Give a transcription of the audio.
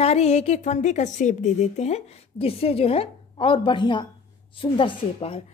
किनारे एक एक फंदे का शेप दे देते हैं, जिससे जो है और बढ़िया सुंदर शेप आए।